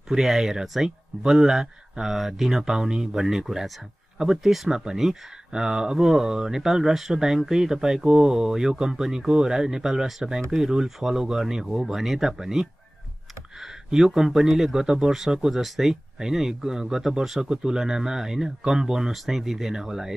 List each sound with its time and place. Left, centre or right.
0.1 s speech: centre